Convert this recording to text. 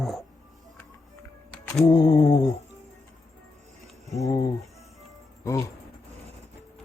오, 오, 오.